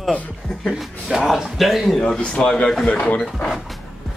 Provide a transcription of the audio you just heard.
Up. God dang it. I'll just slide back in that corner.